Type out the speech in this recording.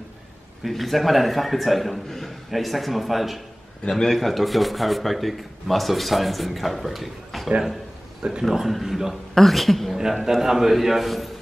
Wie sag mal deine Fachbezeichnung? Ja, ich sag's immer falsch. In Amerika Doctor of Chiropractic, Master of Science in Chiropractic. So. Ja, der Knochenbieger. Okay. Ja, dann haben wir hier.